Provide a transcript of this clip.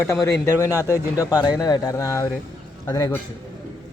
വട്ടം ഒരു ഇന്റർവ്യൂവിനകത്ത് ജിന്റോ പറയുന്നത് കേട്ടായിരുന്നു ആ ഒരു അതിനെക്കുറിച്ച്.